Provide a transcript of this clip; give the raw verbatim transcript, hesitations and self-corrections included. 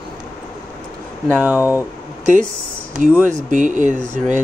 Now this U S B is really